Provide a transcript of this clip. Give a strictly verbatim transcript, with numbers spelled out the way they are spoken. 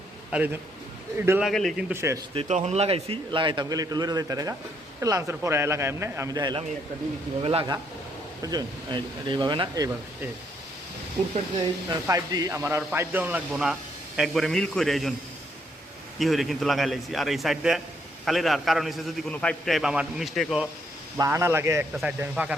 আর এই যে এটা লাগাইলে কিন্তু শেষ। যে তখন লাগাইছি, লাগাইতাম গেলে একটু লইরা যাইতে রেখা লাঞ্চের পরে লাগাই এমনি আমি দেখাইলাম এই একটা ডিবি কীভাবে লাগা, বুঝছেন? এইভাবে না, এইভাবে। এই উর্ফের যে ফাইভ ডি আমার আর ফাইভ দেওয়ান লাগবো না, একবারে মিল করে এই জন্য কি হয়ে কিন্তু লাগাই লাইছি। আর এই সাইড দিয়ে খালি আর কারণ হচ্ছে যদি কোনো ফাইভ টাইপ আমার মিস্টেকও বা আনা লাগে, একটা সাইড দিয়ে আমি ফাঁকা।